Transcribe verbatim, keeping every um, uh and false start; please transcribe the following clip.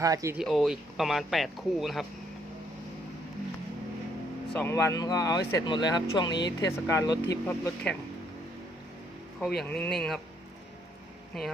ห้า จี ที โอ อีกประมาณ แปด คู่นะครับ สองวันก็เอาให้เสร็จหมดเลยครับ ช่วงนี้เทศกาลรถทิพย์ครับรถแข่ง เขาเหวี่ยงนิ่งๆครับ นี่ครับ